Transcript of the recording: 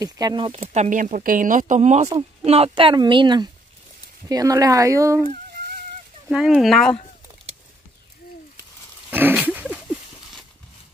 Piscar nosotros también, porque si no estos mozos no terminan. Si yo no les ayudo, no hay nada.